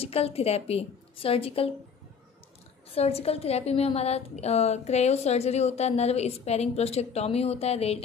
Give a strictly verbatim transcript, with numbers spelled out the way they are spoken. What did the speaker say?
Surgical therapy surgical surgical therapy में हमारा cryo surgery होता है, nerve sparing prostatectomy होता है।